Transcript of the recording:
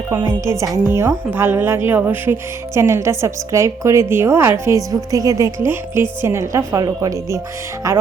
কমেন্টে জানিও। ভালো লাগলে অবশ্যই চ্যানেলটা সাবস্ক্রাইব করে দিও, আর ফেসবুক থেকে দেখলে প্লিজ চ্যানেলটা ফলো করে দিও। আর।